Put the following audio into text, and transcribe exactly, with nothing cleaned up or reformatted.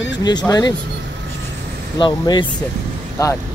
ثمانية وثمانين. اللهم يسر. هاي.